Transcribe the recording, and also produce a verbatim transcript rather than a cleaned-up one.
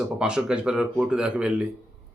Ashok Gajapati court దాకా వెళ్ళి.